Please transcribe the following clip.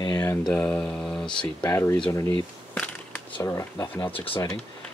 And let's see, batteries underneath, etc. Nothing else exciting.